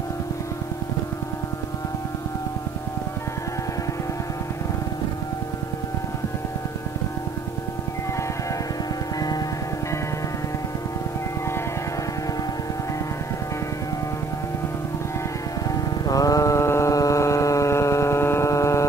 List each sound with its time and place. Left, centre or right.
15.7 s mantra: left